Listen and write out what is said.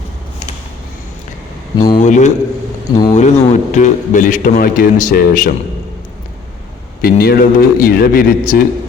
നൂല് നൂറ്റ് ബലിഷ്ഠമാക്കിയതിന് ശേഷം പിന്നീടത് ഇഴ പിരിച്ച്.